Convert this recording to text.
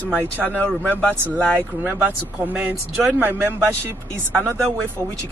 To my channel, remember to like, remember to comment, join my membership is another way for which you